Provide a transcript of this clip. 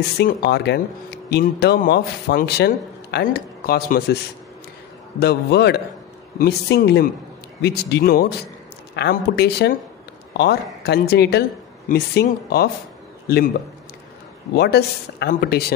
Missing organ in terms of function and cosmesis. The word missing limb, which denotes amputation or congenital missing of limb. What is amputation?